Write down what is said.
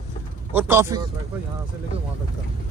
और काफ़ी यहाँ से लेकर वहाँ तक का।